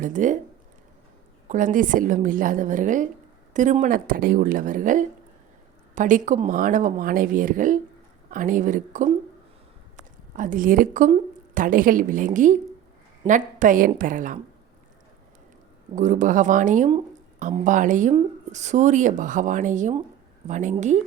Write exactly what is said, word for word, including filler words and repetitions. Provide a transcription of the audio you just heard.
பொழுது குழந்தை செல்வம் இல்லாதவர்கள், திருமண தடை உள்ளவர்கள், படிக்கும் மாணவ மாணவியர்கள் அனைவருக்கும் அதில் இருக்கும் தடைகள் விலகி நற்பயன் பெறலாம். குரு பகவானையும் அம்பாளையும் சூரிய பகவானையும் வணங்கி.